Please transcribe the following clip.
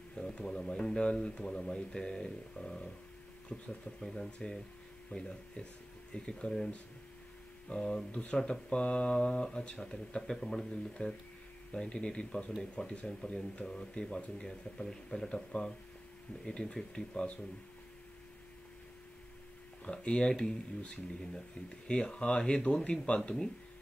तुम्हाला मंडल तुम्हाला माहीत आहे, ग्रुप्स असतात महिलांचे, महिला एकीकरण. दुसरा टप्पा, अच्छा, त्यांनी टप्प्याप्रमाणे दिलेले आहेत 1918पासून 47पर्यंत, ते वाचून घ्यायचं आहे. पहिला टप्पा 1850पासून. हां, AITUC लिहिणं हे दोन तीन पान तुम्ही.